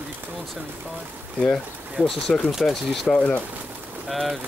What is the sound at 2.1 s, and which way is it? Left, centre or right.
Speech, centre.